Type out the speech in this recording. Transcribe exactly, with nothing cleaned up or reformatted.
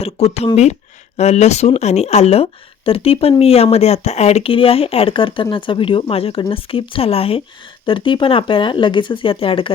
तर कोथिंबीर, लसूण आणि आलं, तर ती पण मी यामध्ये आता ॲड केली आहे. ॲड करतानाचा व्हिडिओ माझ्याकडनं स्किप झाला आहे, तर ती पण आपल्याला लगेचच यात ॲड.